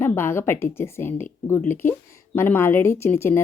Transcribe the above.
బాగా పట్టించేసేయండి గుడ్లకి. మనం ఆల్రెడీ చిన్న చిన్న.